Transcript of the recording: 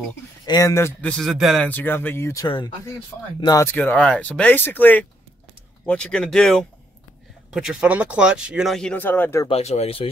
And this is a dead end, so you're gonna have to make a U-turn. I think it's fine. No, it's good. All right. So basically, what you're gonna do, put your foot on the clutch. You know, he knows how to ride dirt bikes already, so he's